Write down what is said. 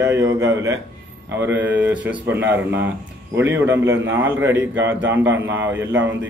யோகாவில் அவர் ஸ்ட்ரெஸ் பண்ணாருன்னா, ஒளி உடம்புல 4.5 அடி தாண்டான்னா எல்லாம் வந்து.